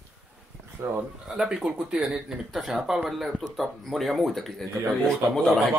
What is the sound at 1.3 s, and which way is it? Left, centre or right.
Speech, centre.